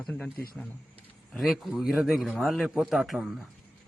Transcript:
తీసినాను. రేకు ఇరదగినవా లేకపోతే అట్లా ఉందా?